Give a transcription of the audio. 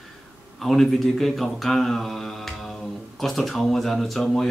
आउने बित्तिकै अब कहाँ कस्तो ठाउँमा जानु छ, म।